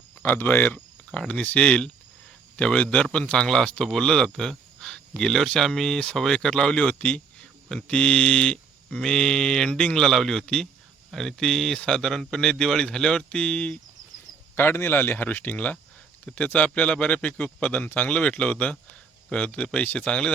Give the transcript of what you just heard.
आतबाहेर काढणीस येईल त्यावेळेस दर पण चांगला असतो बोललं जातं. गेल्या वर्षी आम्ही 1.25 एकर लावली होती, पण ती मे एंडिंगला लावली होती आणि ती साधारणपणे दिवाळी झाल्यावर ती काढणीला आली, हार्वेस्टिंगला. तर त्याचं आपल्याला बऱ्यापैकी उत्पादन चांगलं भेटलं होतं, ते पैसे चांगले.